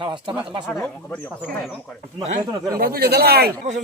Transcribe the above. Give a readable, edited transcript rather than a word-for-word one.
তোমরা দুইটা দিলাই।